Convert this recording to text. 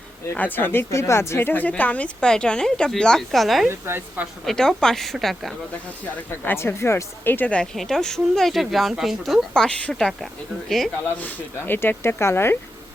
আচ্ছা, দেখতেই পাচ্ছেন, এটা হচ্ছে কামিজ প্যাটার্নে, এটা black colour. Price 500 টাকা। এটাও 500 টাকা। এবার দেখাচ্ছি আরেকটা। আচ্ছা ভিউয়ার্স, এটা দেখেন, এটাও সুন্দর, এটা গ্রাউন্ড কিন্তু 500 টাকা। ওকে, কালার হচ্ছে এটা। এটা একটা কালার।